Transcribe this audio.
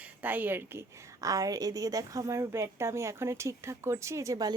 তাই আর কি। আর এদিকে দেখো আমার বেডটা আমি এখনই ঠিকঠাক করছি, এই যে বালি।